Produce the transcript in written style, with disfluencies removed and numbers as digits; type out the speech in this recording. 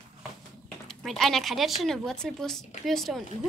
Mit einer Kardetsche, eine Wurzelbürste und einem